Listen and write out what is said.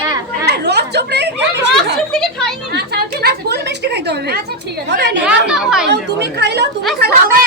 রস চোপড়ে রস চুপড়ে খাইনি। আচ্ছা ঠিক আছে, ফুল মিষ্টি খাইতে হবে। আচ্ছা ঠিক আছে। হবে না? একদম হয়নি। তুমি খাইলো, তুমি খাইলো।